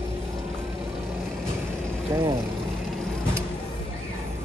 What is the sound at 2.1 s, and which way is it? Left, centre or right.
Speech, centre.